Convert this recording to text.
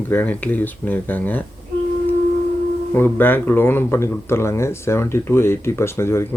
கிரானைட்லேயே use பண்ணியிருக்காங்க. உங்களுக்கு bank லோனும் பண்ணி கொடுத்துர்லாங்க. 70 to 80% வரைக்கும்.